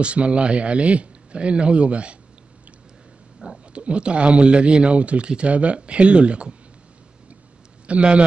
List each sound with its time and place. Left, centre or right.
0.0 s speech: right
3.4 s speech: right
7.8 s a man's voice: right